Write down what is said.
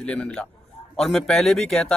जिले में मिला। और मैं पहले भी कहता।